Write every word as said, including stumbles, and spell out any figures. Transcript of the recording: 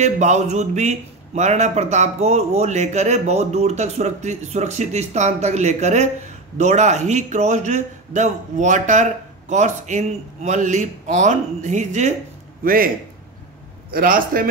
बावजूद भी महाराणा प्रताप को वो लेकर बहुत दूर तक सुरक्षित सुरक्षित स्थान तक लेकर दौड़ा। He crossed the water course in one leap on his way. रास्ते में।